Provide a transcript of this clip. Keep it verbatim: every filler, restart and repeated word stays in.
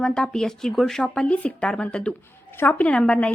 P S G gold ಶಾಪಲ್ಲಿ ಸಿಗ್ತಾ ಇರುವಂಥದ್ದು. ಶಾಪಿನ ನಂಬರ್ನ.